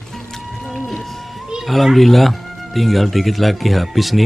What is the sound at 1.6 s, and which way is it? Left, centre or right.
Speech, centre.